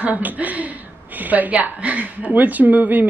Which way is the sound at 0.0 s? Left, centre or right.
Right.